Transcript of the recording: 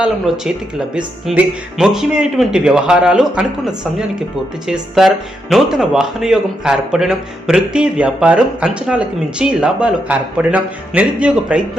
కాలంలో చేతికి లభిస్తుంది. ముఖ్యమైనటువంటి వ్యవహారాలు అనుకున్న సమయానికి పూర్తి చేస్తారు. నూతన వాహనయోగం ఏర్పడడం, వృత్తి వ్యాపారం అంచనాలకు మించి లాభాలు ఏర్పడడం, నిరుద్యోగ ప్రయత్నం.